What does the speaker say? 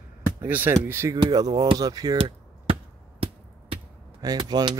Like I said, we see we got the walls up here. Right,